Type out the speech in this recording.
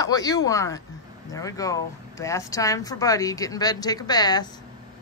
What you want. There we go. Bath time for Buddy. Get in bed and take a bath.